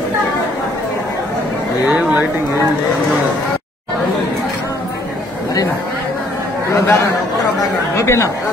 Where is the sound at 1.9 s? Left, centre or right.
Centre.